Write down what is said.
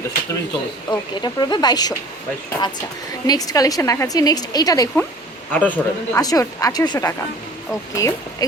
এটা সবচেয়ে বেশি চলতেছে। ওকে, এটা পড়বে 2200। 2200। আচ্ছা, নেক্সট কালেকশন দেখাচ্ছি। নেক্সট এইটা দেখুন। 1800 টাকা। 1800 টাকা। ওকে।